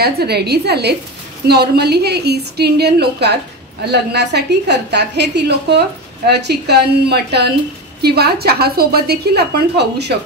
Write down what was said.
आज रेडी झालेत. नॉर्मली हे ईस्ट इंडियन लोकात लग्नासाठी करतात. हे ती लोक चिकन, मटन किंवा चहासोबत देखील आपण खाऊ शकतो.